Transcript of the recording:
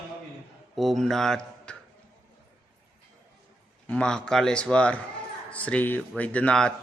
Omnath, Mahakaleshwar, Shri Vaidyanath.